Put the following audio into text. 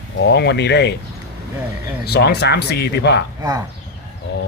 อ๋อวันนี้ได้ เออเออ 234ที่พ่อ อ่า อ๋อ